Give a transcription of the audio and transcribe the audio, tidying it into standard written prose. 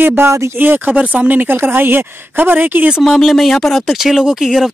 के बाद ये खबर सामने निकल कर आई है। खबर है कि इस मामले में यहाँ पर अब तक 6 लोगों की गिरफ्तारी।